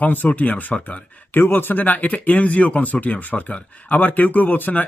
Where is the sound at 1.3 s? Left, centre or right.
Left.